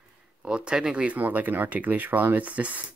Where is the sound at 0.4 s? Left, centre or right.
Centre.